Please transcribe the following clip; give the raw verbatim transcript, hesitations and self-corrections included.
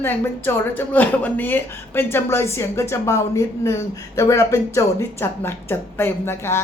แหน่งเป็นโจทก์และจำเลยวันนี้ เป็นจำเลยเสียงก็จะเบานิดนึง แต่เวลาเป็นโจทก์นี่จัดหนักจัดเต็มนะคะ